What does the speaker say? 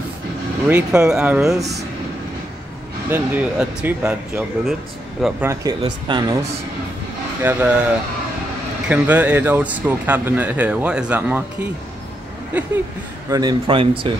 Repo arrows. Didn't do a too bad job with it. We've got bracketless panels. We have a converted old school cabinet here. What is that marquee? Running Prime 2.